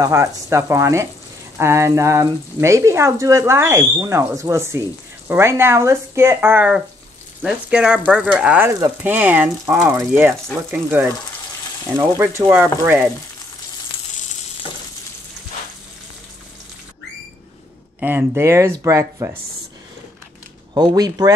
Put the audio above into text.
Hot stuff on it. And maybe I'll do it live. Who knows? We'll see. But right now, let's get our burger out of the pan. Oh, yes, looking good. And over to our bread. And there's breakfast. Whole wheat bread.